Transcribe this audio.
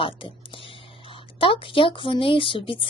Так, як вони собі це.